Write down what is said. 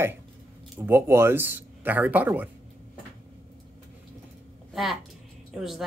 What was the Harry Potter one? That. It was that.